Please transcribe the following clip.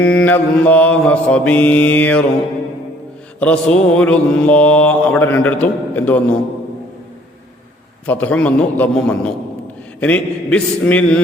അല്ലാഹ ഖബീർ റസൂലുള്ളാഹ്, അവിടെ രണ്ടിടത്തും എന്ത് വന്നു? ഫത്ഹും വന്നു, ദമ്മും വന്നു. ഇനി.